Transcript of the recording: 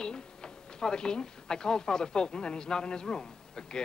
Father Keene, I called Father Fulton, and he's not in his room. Again?